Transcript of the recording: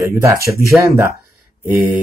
Aiutarci a vicenda e